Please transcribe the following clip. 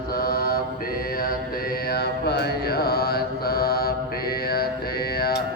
Sabbe te bhayā sabbe te